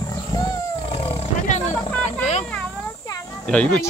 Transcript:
사자는 안 줘요? 야, 이거.